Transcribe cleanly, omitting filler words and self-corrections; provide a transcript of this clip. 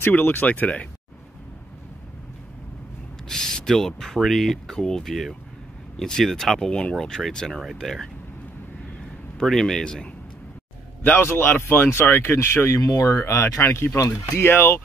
See what it looks like today. Still a pretty cool view. You can see the top of One World Trade Center right there. Pretty amazing. That was a lot of fun. Sorry I couldn't show you more. Trying to keep it on the DL.